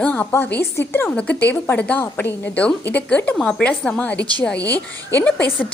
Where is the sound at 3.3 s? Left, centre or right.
Centre.